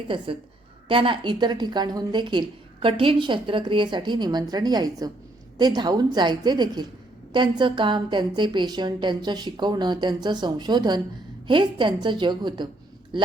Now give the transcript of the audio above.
असत. त्यांना इतर ठिकाणहून देखील कठीण शस्त्रक्रियेसाठी निमंत्रण यायचं. ते धावून जायचे देखील. त्यांचं काम, त्यांचे पेशंट, त्यांचं शिकवणं, त्यांचं संशोधन हेच त्यांचं जग होतं.